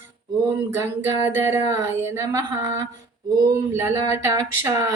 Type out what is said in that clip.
ఓం గంగాధరాయ నమః. ఓం లలాటాక్షాయ.